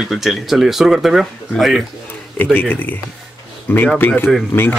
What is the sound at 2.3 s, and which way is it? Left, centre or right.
Speech, left.